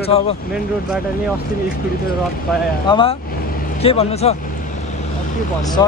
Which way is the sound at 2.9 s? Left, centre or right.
Centre.